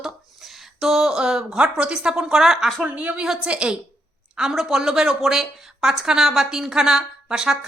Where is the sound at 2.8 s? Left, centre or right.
Right.